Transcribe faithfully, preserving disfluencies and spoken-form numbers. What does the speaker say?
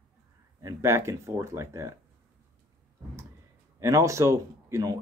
And back and forth like that. And also, you know,